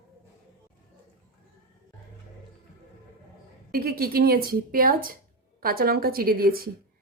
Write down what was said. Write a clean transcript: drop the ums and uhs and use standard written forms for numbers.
এদিকে কী কী নিয়েছি, পেঁয়াজ, কাঁচা লঙ্কা চিড়ে দিয়েছি।